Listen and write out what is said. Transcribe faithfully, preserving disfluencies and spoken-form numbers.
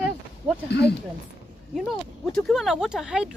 Water hydrants. You know, tukiwa na water hydrants.